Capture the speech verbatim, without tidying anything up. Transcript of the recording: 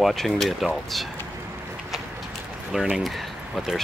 Watching the adults, learning what they're